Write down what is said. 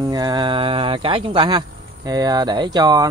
Cái chúng ta ha. Thì để cho.